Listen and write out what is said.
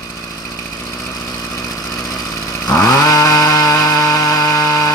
(no speech)